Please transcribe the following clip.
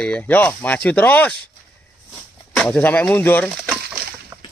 Yo, maju terus. Ojo sampai mundur.